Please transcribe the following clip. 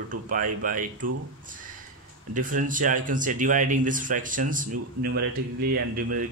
To pi by 2. Differentiate, you can say dividing these fractions numerically and